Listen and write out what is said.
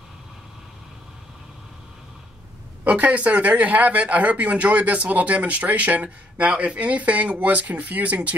Okay, so there you have it. I hope you enjoyed this little demonstration. Now, if anything was confusing to